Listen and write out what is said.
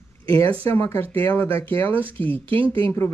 Essa é uma cartela daquelas que quem tem problema